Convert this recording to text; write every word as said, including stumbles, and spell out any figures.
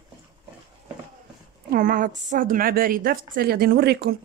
ومع هاد الصهد مع باردة في التالي غادي نوريكم.